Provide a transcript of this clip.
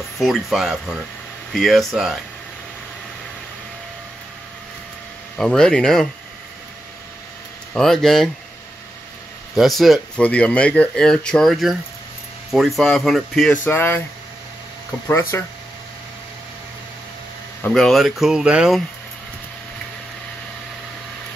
4,500 PSI. I'm ready now. All right, gang. That's it for the Omega AirCharger 4500 PSI compressor. I'm going to let it cool down.